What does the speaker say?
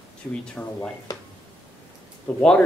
to eternal life. The water